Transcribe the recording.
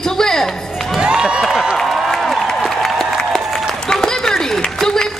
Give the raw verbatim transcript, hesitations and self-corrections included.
To live. The liberty to live.